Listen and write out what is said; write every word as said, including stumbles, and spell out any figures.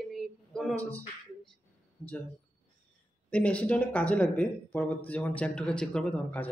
অন্য অন্য। যাই হোক, এই মেশিনটা অনেক কাজে লাগবে পরবর্তীতে, যখন জ্যাক ঢোকে চেক করবে তখন কাজে।